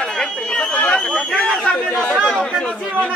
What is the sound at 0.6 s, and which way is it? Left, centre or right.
Chatter, left.